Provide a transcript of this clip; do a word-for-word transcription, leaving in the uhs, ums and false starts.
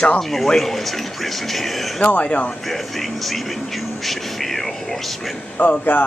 Do you know what's imprisoned here? No, I don't. There are things even you should fear, horseman. Oh, God.